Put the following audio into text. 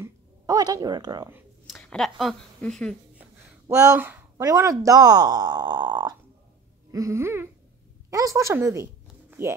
Oh, I thought you were a girl. I thought, oh, mm-hmm. Well, what do you want to do? Mm-hmm. Yeah, let's watch a movie. Yeah.